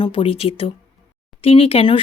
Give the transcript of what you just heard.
পরিচিত। তিনি কেন?